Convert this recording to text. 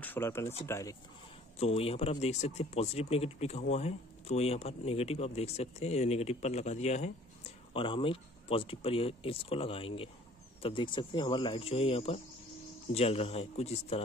Solar panel से direct. तो यहाँ पर आप देख सकते हैं पॉजिटिव नेगेटिव लिखा हुआ है, तो यहाँ पर नेगेटिव आप देख सकते हैं, नेगेटिव पर लगा दिया है और हम एक पॉजिटिव पर ये इसको लगाएंगे। तब देख सकते हैं हमारा लाइट जो है यहाँ पर जल रहा है कुछ इस तरह।